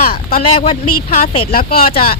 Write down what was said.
ตอนแรกว่ารีดผ้าเสร็จแล้วก็จะ